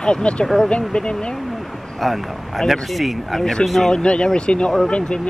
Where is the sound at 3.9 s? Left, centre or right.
Left.